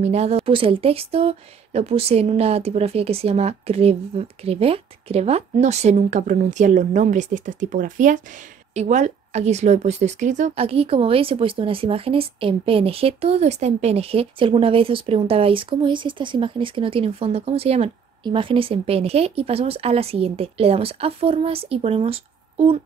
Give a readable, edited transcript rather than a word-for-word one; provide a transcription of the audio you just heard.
Puse el texto, lo puse en una tipografía que se llama Crevat, no sé nunca pronunciar los nombres de estas tipografías. Igual aquí os lo he puesto escrito. Aquí, como veis, he puesto unas imágenes en PNG, todo está en PNG. Si alguna vez os preguntabais cómo es estas imágenes que no tienen fondo, cómo se llaman, imágenes en PNG. Y pasamos a la siguiente. Le damos a formas y ponemos un